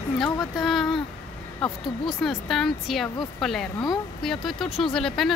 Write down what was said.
Новата автобусна станция в Палермо, която е точно залепена.